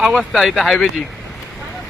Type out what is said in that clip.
अवस्था आहे इथे हायवेची.